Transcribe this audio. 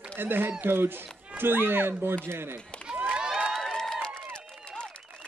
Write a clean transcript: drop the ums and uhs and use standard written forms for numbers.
And the head coach, Julianne Borjanic.